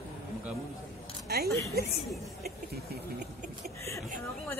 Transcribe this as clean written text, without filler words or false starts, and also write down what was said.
Sama kamu bisa. Ay. Aku.